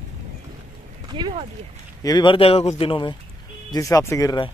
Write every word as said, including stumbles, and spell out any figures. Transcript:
ये भी हौदी है। ये भी भर जाएगा कुछ दिनों में, जिस हिसाब से गिर रहा है।